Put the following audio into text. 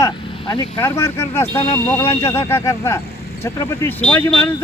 आणि कारभार करत असताना मोगलांच्यासारखा करता. छत्रपती शिवाजी महाराज.